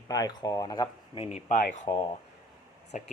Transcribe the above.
ป้ายคอนะครับ ไม่มีป้ายคอ ส